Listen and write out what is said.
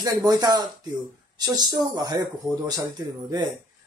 きなり燃えたっていう、そっちの方が早く報道されてるので、